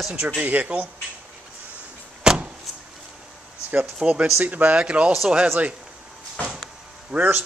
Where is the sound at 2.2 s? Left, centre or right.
Right.